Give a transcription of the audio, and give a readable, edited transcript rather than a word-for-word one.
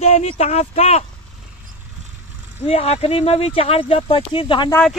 दे नी तास का। वी आखिरी में भी 4-25 ढांडा की।